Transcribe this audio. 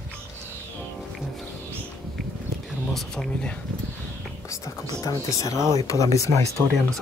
Qué hermosa, familia. Pues está completamente cerrado y por la misma historia no se